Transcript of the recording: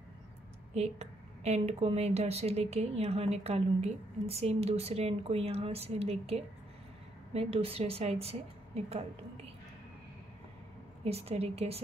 एक एंड को मैं इधर से लेके यहाँ निकालूंगी एंड सेम दूसरे एंड को यहाँ से लेके मैं दूसरे साइड से निकाल दूँगी इस तरीके से।